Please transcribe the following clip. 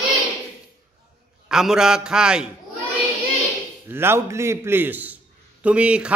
আমরা খাই। Loudly please. তুমি।